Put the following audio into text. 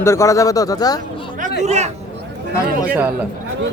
দর করা যাবে তো চাচা? ইনশাআল্লাহ।